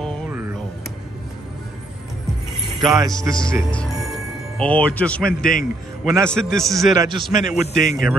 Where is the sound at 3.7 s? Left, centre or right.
Centre.